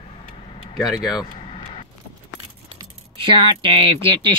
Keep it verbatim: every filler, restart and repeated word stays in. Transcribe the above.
Gotta go. Shot, Dave. Get the